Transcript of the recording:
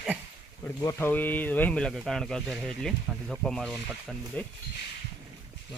થોડી ગોઠવવી વહેમી લાગે, કારણ કે અધર છે એટલે આથી ધક્કો મારવાનો કટકાને બધે.